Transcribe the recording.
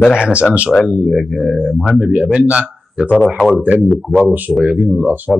امبارح إحنا سألنا سؤال مهم بيقابلنا، يا ترى الحول بيتعمل للكبار والصغيرين وللاطفال؟